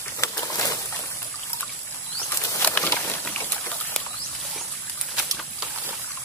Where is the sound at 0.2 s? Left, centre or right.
Centre.